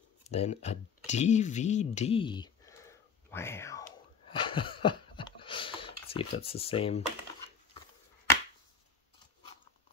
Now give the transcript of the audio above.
Then a DVD. Wow. Let's see if that's the same.